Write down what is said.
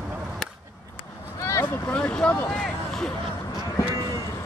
Double, Brian, double.